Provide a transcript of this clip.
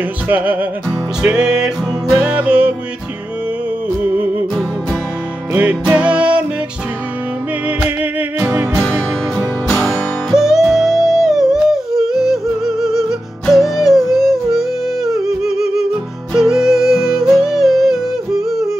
Fine, I'll stay forever with you. Lay down next to me. Ooh, ooh, ooh, ooh.